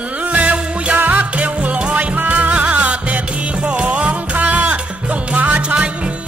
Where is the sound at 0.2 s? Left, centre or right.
Right.